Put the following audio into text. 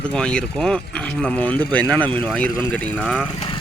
வாங்கியிருக்கோம். நம்ம வந்து இப்போ என்னென்ன மீன் வாங்கியிருக்கோம்னு கேட்டிங்கன்னா,